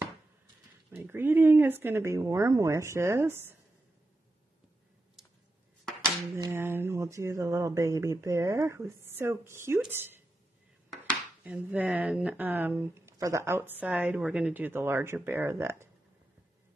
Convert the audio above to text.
My greeting is going to be warm wishes. And then we'll do the little baby bear, who's so cute. And then for the outside, we're going to do the larger bear that